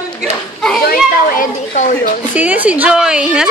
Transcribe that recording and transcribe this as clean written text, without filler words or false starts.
Joy daw, eh, di ikaw yun. Sino si Joy? Nasa